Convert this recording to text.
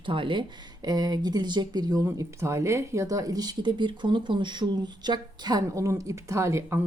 İptali, gidilecek bir yolun iptali ya da ilişkide bir konu konuşulacakken onun iptali.